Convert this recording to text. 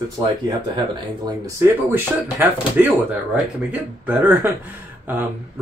It's like you have to have an angling to see it, but we shouldn't have to deal with that, right? Can we get better?